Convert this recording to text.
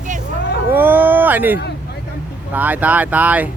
โอ้ย นี่ ตาย ตาย ตาย